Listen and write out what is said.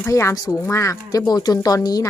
พยายามสูงมาก เจ๊โบจนตอนนี้นะ